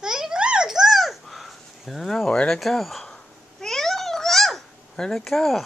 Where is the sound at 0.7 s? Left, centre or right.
Centre.